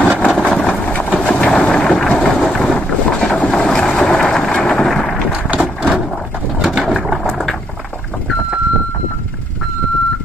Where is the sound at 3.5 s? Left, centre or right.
Centre.